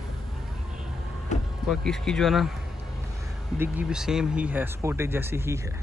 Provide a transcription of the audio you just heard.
बाकी इसकी जो है ना डिग्गी भी सेम ही है, स्पोर्टेज जैसी ही है।